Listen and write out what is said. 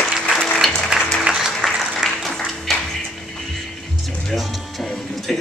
There we go. All right, we can take